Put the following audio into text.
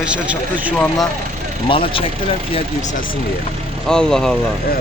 5'e çıktı şu anda, malı çektiler fiyat yükselsin diye. Allah Allah.